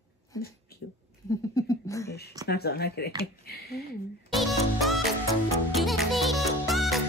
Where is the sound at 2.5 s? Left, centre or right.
Left.